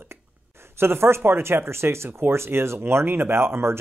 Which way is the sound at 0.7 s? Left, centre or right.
Right.